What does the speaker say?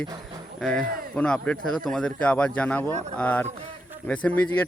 কোনো আপডেট থাকে তোমাদেরকে আবার জানাবো। আর SM মিউজিকের।